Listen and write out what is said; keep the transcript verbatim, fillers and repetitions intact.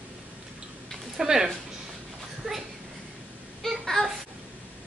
Come here.